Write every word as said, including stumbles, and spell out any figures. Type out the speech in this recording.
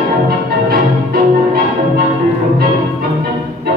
(no speech)